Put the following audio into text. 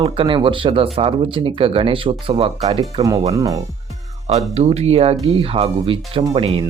4ನೇ ವರ್ಷದ ಸಾರ್ವಜನಿಕ ಗಣೇಶೋತ್ಸವ ಕಾರ್ಯಕ್ರಮವನ್ನು ಅದ್ಧೂರಿಯಾಗಿ ಹಾಗೂ ವಿಜೃಂಭಣೆಯಿಂದ.